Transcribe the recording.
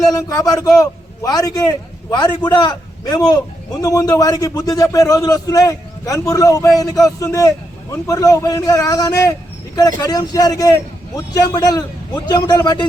కాపాడుకో. వారికి కూడా మేము ముందు ముందు వారికి బుద్ధి చెప్పే రోజులు వస్తున్నాయి. ఘన్పూర్లో ఉప ఎన్నిక వస్తుంది. గున్పూర్లో ఉప ఎన్నిక రాగానే ఇక్కడ కడియం గారికి ముచ్చెంపటలు పట్టించి.